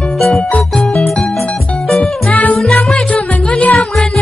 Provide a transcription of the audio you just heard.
Na una mwetu mengolia mwene.